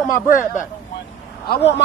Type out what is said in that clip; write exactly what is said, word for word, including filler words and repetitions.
My bread back. I want my.